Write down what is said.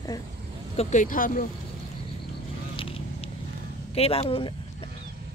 Cực kỳ thơm luôn. Cái bông.